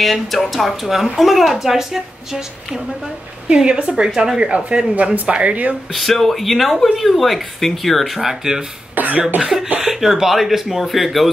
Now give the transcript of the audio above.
And don't talk to him. Oh my god, did I just get paint on my butt? Can you give us a breakdown of your outfit and what inspired you? So, you know when you like think you're attractive, your body dysmorphia goes